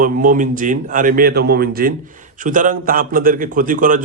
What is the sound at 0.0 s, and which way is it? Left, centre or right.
A man's voice, right.